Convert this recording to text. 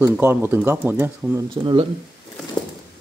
Từng con một từng góc một nhé, không nó lẫn.